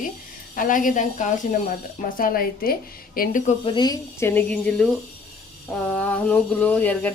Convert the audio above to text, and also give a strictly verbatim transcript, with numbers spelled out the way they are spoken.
అలాగే దానికి కావాల్సిన మసాలా అయితే ఎండు కొబ్బరి, శనగింజలు, నూగులు, ఎర్రగడ్డ.